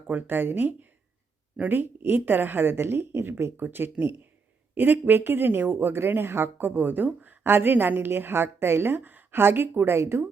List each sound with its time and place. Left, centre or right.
0.1 s speech: right